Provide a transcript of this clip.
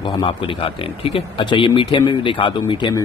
वो हम आपको दिखाते हैं, ठीक है। अच्छा, ये मीठे में भी दिखा दो, मीठे में।